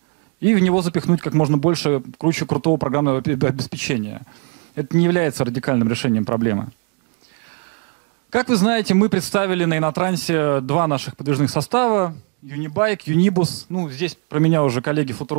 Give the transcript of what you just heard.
И в него запихнуть как можно больше круче крутого программного обеспечения. Это не является радикальным решением проблемы. Как вы знаете, мы представили на Иннотрансе два наших подвижных состава. Unibike, Unibus. Ну, здесь про меня уже коллеги.